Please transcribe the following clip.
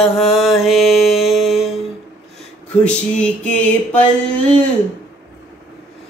रहा है। खुशी के पल।